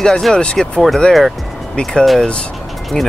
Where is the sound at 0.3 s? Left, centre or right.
Centre.